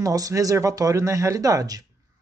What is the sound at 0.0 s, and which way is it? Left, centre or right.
Speech, right.